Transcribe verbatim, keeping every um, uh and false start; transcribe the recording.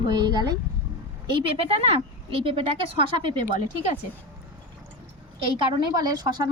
হয়ে গেলেই এই পেঁপেটা না, এই পেঁপেটাকে শশা পেঁপে বলে, ঠিক আছে? এই কারণেই বলে শশার।